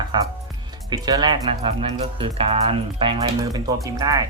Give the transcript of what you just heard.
นะครับ ฟีเจอร์แรกนะครับ นั่นก็คือการแปลงลายมือเป็นตัวพิมพ์ได้